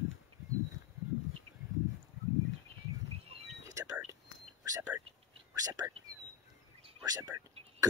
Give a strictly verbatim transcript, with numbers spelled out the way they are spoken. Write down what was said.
Get that bird. Where's that bird? Where's that bird? Where's that bird? Good.